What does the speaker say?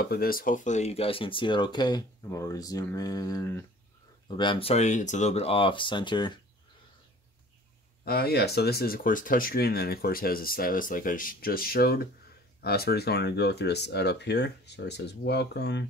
Up with this, hopefully you guys can see that okay. And we'll zoom in. I'm sorry, it's a little bit off center. Yeah, so this is of course touchscreen, and of course has a stylus like I just showed. So we're just going to go through the setup here. So it says welcome.